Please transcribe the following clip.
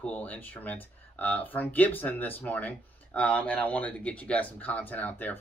Cool instrument from Gibson this morning, and I wanted to get you guys some content out there.